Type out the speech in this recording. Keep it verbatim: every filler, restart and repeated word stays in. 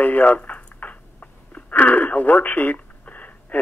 A, uh, a worksheet.